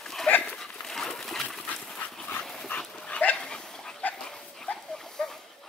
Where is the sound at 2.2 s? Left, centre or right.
Left.